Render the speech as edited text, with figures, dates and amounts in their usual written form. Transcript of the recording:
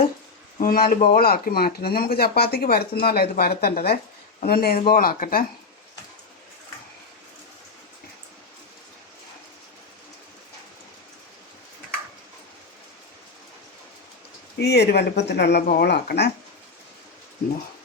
മൂന്നാല് ബോളാക്കി മാറ്റണം. നമുക്ക് ചപ്പാത്തിക്ക് പരത്തുന്ന പോലെ ഇത് പരത്തേണ്ടത്. അതുകൊണ്ട് ഇത് ബോളാക്കട്ടെ. ഈ ഒരു വലുപ്പത്തിലുള്ള ബോളാക്കണേ.